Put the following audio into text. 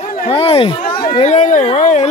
Hai, ele, ele, oi, ele.